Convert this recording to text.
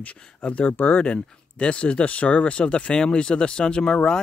Of their burden. This is the service of the families of the sons of Merari.